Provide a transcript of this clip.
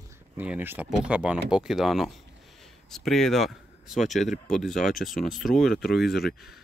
Nije ništa pohabano, pokidano. Sprijeda, sva četiri podizača su na struju, retrovizori.